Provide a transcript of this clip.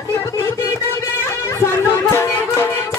بھتیجی دا ویاہ، سانوں گوڈے گوڈے۔